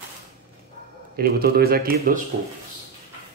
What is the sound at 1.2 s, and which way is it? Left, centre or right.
Speech, right.